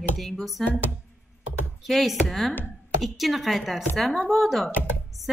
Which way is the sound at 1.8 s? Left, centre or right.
Centre.